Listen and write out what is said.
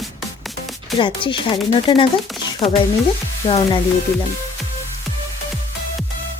রাত্রি 9:30 নাগাদ সবাই মিলে রওনা দিয়ে দিলাম।